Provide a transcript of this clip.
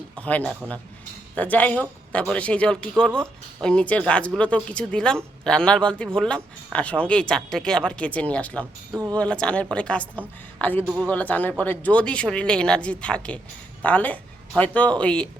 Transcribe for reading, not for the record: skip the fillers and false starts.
হয় না এখন আর। তা যাই হোক, তারপরে সেই জল কী করব, ওই নিচের গাছগুলোতেও কিছু দিলাম, রান্নার বালতি ভরলাম, আর সঙ্গে এই চারটেকে আবার কেচে নিয়ে আসলাম। দুপুরবেলা চানের পরে কাচতাম। আজকে দুপুরবেলা চানের পরে যদি শরীরে এনার্জি থাকে তাহলে হয়তো ওই।